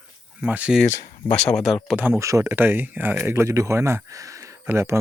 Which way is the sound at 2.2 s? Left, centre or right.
Right.